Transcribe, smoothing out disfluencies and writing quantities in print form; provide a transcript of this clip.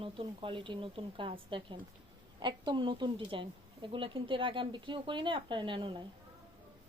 নতুন কোয়ালিটি, নতুন কাজ, দেখেন একদম নতুন ডিজাইন। এগুলো কিন্তু এর আগে আমি বিক্রিও করি নাই, আপনারা নেনও নাই।